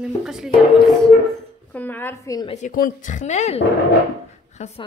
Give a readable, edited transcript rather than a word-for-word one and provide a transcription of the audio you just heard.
مابقاش ليا الوقت، راكم عارفين ما تيكون التخمال خاصنا.